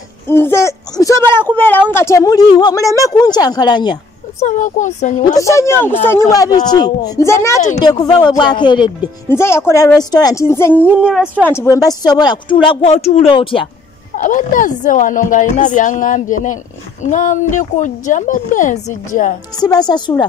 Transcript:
Nze nsobola kubeerawo nga temuliiwo, muleme kunkyankalanya. Nsaba kunsonyiwa. Nkusonyiwa, nkusonyiwa biki? Nze naatudde kuva we bwakeeredde. Nze yakola restaurant, nze nnyini restaurant. Bwe mba sisobola kutuula, gw'otuula otya? Abadde azze wano ng'alina by'aŋŋambye nga ndi kujja, mbadde nzijja. Sibasasula.